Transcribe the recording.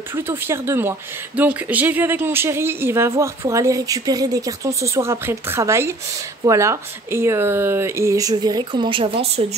Plutôt fière de moi. Donc j'ai vu avec mon chéri, il va voir pour aller récupérer des cartons ce soir après le travail. Voilà, et je verrai comment j'avance.